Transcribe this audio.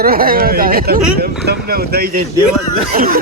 તમને હું દઈ જઈશ, દેવા જ નહીં.